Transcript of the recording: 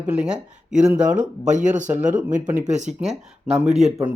இல்லைங்க. இருந்தாலும் buyer seller meet பண்ணி பேசிக்கங்க. நான் மீடியேட் பண்ணுறேன்.